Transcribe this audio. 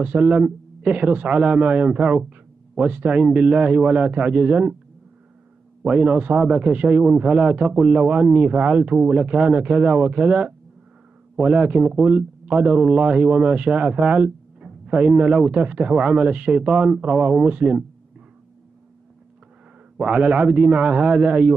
وسلم: احرص على ما ينفعك واستعن بالله ولا تعجزن، وإن أصابك شيء فلا تقل لو أني فعلت لكان كذا وكذا، ولكن قل قدر الله وما شاء فعل، فإن لو تفتح عمل الشيطان. رواه مسلم. وعلى العبد مع هذا أن.